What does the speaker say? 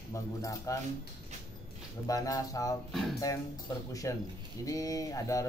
Menggunakan rebana Salten Percussion. Ini ada.